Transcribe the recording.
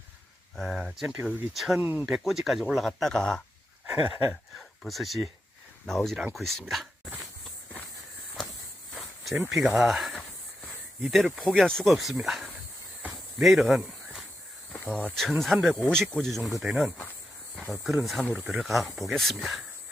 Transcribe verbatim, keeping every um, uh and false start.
에, 잼피가 여기 천백 고지까지 올라갔다가 버섯이 나오질 않고 있습니다. 잼피가 이대로 포기할 수가 없습니다. 내일은 어, 천삼백오십 고지 정도 되는 어, 그런 산으로 들어가 보겠습니다.